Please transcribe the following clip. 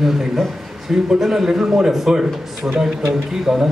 Thing ना, so you put in a little more effort so that कि गाना।